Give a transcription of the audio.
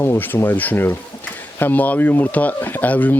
Oluşturmayı düşünüyorum. Hem mavi yumurta evrim.